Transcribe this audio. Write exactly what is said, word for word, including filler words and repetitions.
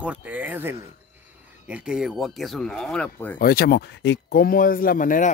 Cortés, el, el que llegó aquí a Sonora, pues. Oye, Chamo, ¿y cómo es la manera?